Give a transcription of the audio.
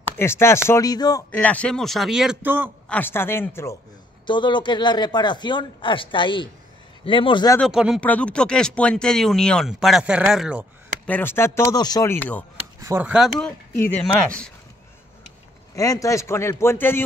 Está sólido, las hemos abierto hasta dentro. Todo lo que es la reparación hasta ahí. Le hemos dado con un producto que es puente de unión para cerrarlo, pero está todo sólido, forjado y demás. Entonces, con el puente de